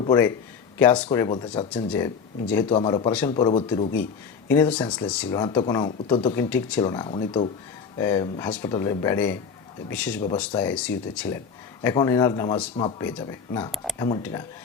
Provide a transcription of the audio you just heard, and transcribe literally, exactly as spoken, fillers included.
উপরে কেয়াস করে বলতে চাচ্ছেন যে যেহেতু আমার অপারেশন পরবর্তী রোগী, ইনি তো সেন্সলেস ছিল না, তো কোনো উত্তর দক্ষিণ ঠিক ছিল না, উনি তো হাসপাতালের বেডে বিশেষ ব্যবস্থায় আইসিইউতে ছিলেন, এখন এনার নামাজ মাপ পেয়ে যাবে। না, এমনটি না।